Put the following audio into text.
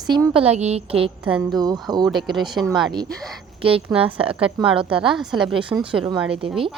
ಸಿಂಪಲಾಗಿ ಕೇಕ್ ತಂದು ಹೂವು ಡೆಕೋರೇಷನ್ ಮಾಡಿ ಕೇಕ್ನ ಕಟ್ ಮಾಡೋ ಥರ ಸೆಲೆಬ್ರೇಷನ್ ಶುರು ಮಾಡಿದ್ದೀವಿ.